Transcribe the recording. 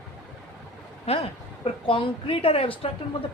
হ্যাঁ, এবার কংক্রিট আর অ্যাবস্ট্রাক্টের মধ্যে।